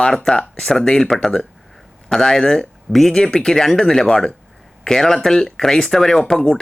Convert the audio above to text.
വാർത്ത ശ്രദ്ധയിൽപ്പെട്ടത്. അതായത് BJPക്ക് രണ്ട് നിലപാട്. കേരളത്തിൽ ക്രൈസ്തവരെ ഒപ്പം കൂട്ടാൻ.